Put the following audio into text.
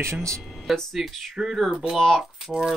That's the extruder block for